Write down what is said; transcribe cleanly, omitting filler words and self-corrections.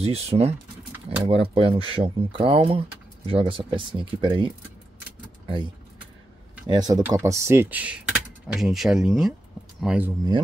Isso, né? Aí agora apoia no chão com calma. Joga essa pecinha aqui, peraí. Aí. Essa do capacete, a gente alinha, mais ou menos.